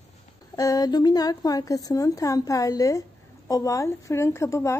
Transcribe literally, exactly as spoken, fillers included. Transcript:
E, Luminarc markasının temperli oval fırın kabı var.